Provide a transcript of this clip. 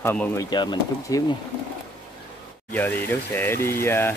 Thôi mọi người chờ mình chút xíu nha. Giờ thì Đức sẽ đi.